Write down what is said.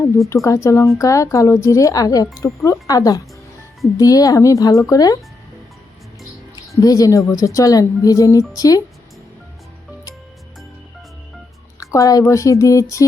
দুটো কাঁচা লঙ্কা, কালো জিরে আর এক টুকরো আদা দিয়ে আমি ভালো করে ভেজে নেব। তো চলেন ভেজে নিচ্ছি। কড়াই বসিয়ে দিয়েছি।